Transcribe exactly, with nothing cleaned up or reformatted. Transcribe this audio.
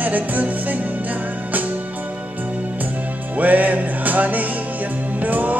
Let a good thing die? When, honey, you know.